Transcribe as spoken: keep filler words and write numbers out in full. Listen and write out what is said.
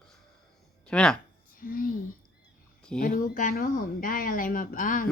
ใช่ไหมน่ะ ใช่ โอเค มาดูกันว่าผมได้อะไรมาบ้าง